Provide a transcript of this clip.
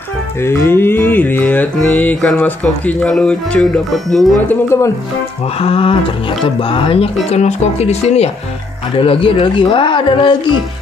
Lihat nih ikan mas kokinya lucu, dapat dua teman-teman. Wah, ternyata banyak ikan mas koki di sini ya. Ada lagi, ada lagi. Wah, ada lagi.